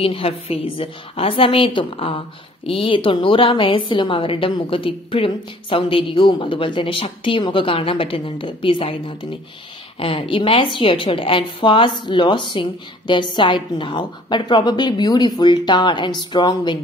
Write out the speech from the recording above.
In her face. ആ സമയത്തും ഈ 90-ാം വയസ്സിലും അവരുടെ മുഖത്ത് ഇപ്പോഴും സൗന്ദര്യവും അതുപോലെ തന്നെ ശക്തിയും ഒക്കെ കാണാൻ പറ്റുന്നുണ്ട് P സായിനാഥിന്. Emaciated and fast losing their sight now, but probably beautiful, tall and strong when